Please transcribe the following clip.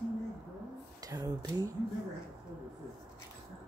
Toby.